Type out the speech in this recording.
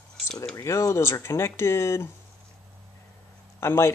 So there we go, those are connected. I might